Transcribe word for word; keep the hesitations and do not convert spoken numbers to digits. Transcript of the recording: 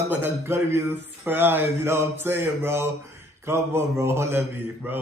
I got that gonna be a surprise, you know what I'm saying, bro? Come on, bro, holla at me, bro.